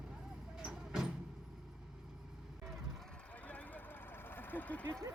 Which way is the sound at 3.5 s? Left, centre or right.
Centre.